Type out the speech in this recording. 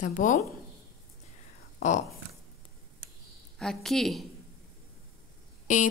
Tá bom? Ó, aqui,